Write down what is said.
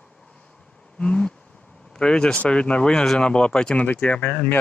Правительство, видно, вынуждено было пойти на такие меры.